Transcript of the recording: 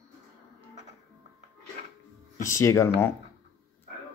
Ici également.